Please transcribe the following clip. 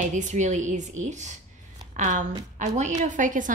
This really is it. I want you to focus on